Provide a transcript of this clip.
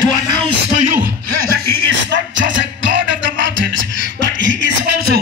To announce to you that he is not just a God of the mountains, but he is also